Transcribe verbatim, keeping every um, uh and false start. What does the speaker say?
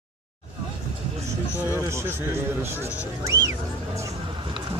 Тоа е шест.